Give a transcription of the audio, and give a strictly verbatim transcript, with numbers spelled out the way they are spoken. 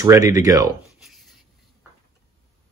Ready to go.